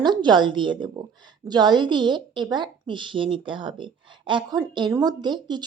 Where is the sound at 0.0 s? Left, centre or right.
Centre.